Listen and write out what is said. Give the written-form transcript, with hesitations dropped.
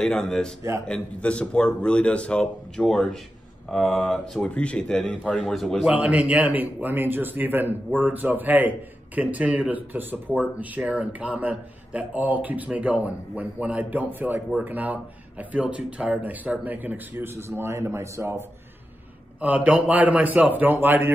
Late on this, Yeah. And the support really does help George. So we appreciate that. Any parting words of wisdom? Well, I mean, yeah, I mean, just even words of, hey, continue to support and share and comment. That all keeps me going. When I don't feel like working out, I feel too tired, and I start making excuses and lying to myself. Don't lie to myself. Don't lie to